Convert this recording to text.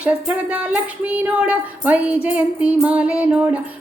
ಸ್ಥಳದ ಲಕ್ಷ್ಮೀ ನೋಡ, ವೈಜಯಂತಿ ಮಾಲೆ ನೋಡ.